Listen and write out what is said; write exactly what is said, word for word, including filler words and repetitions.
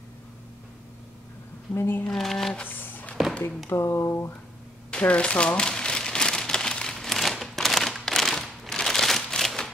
Mini hats, big bow, parasol.